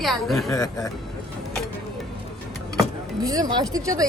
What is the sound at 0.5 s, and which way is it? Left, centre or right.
Speech, centre.